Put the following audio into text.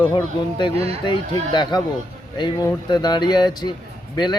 প্রহর গুনতে গুনতেই ঠিক দেখাবো। এই মুহূর্তে দাঁড়িয়ে আছি।